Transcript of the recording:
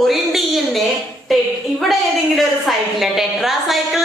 DNA ഇവിടെ ഏതെങ്കിലും ഒരു സൈറ്റില് ടെട്രാസൈക്കിൾ.